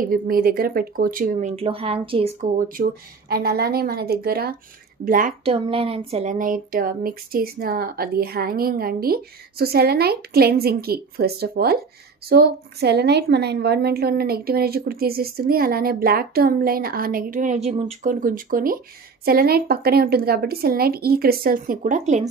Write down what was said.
ఇవి మీ దగ్గర పెట్టుకోవచ్చు, ఇవి మీ ఇంట్లో హ్యాంగ్ చేసుకోవచ్చు. అండ్ అలానే మన దగ్గర black tourmaline and selenite mix చేసిన అది హ్యాంగింగ్ అండి. So selenite క్లెన్జింగ్కి first of all. So selenite మన ఎన్వైర్న్మెంట్లో ఉన్న నెగిటివ్ ఎనర్జీ కూడా తీసేస్తుంది. అలానే బ్లాక్ టర్మలైన్ ఆ నెగిటివ్ ఎనర్జీ గుంజుకొని గుంజుకొని సెలనైట్ పక్కనే ఉంటుంది కాబట్టి సెలనైట్ ఈ క్రిస్టల్స్ని కూడా క్లెన్స్.